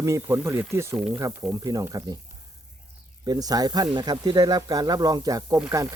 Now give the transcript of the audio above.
มีผลผลิตที่สูงครับผมพี่น้องครับนี่ เป็นสายพันธุ์นะครับที่ได้รับการรับรองจากกรมการ